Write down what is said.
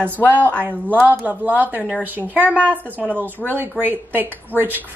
As well, I love, love, love their nourishing hair mask. It's one of those really great, thick, rich,